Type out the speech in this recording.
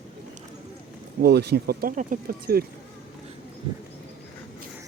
Вуличні фотографи працюють.